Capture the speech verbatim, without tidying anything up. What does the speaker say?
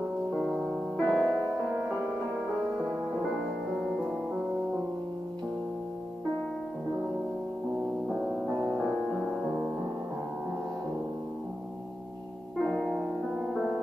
(no speech)